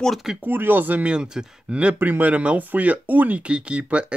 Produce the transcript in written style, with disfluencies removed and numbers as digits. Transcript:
Porto que, curiosamente, na primeira mão foi a única equipa